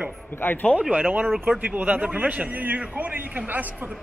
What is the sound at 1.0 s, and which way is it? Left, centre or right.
A man's voice, right.